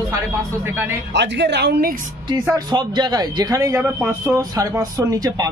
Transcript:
550 সেখানে। আজকে round neck T shirt সব জায়গায় যেখানেই যাবে 500 550-র নিচে পাবে।